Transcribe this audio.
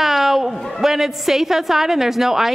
When it's safe outside and there's no ice.